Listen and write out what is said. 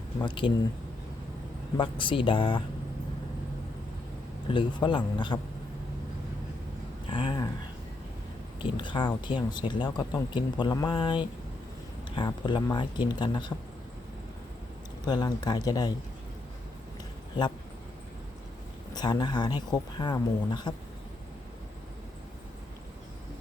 มากิน บักซีดา หรือฝรั่งนะครับ กินข้าวเที่ยงเสร็จแล้วก็ต้องกินผลไม้ หาผลไม้กินกันนะครับ เพื่อร่างกายจะได้ รับ สารอาหารให้ครบ 5 หมู่นะครับ